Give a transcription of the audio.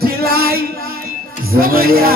Laay sama.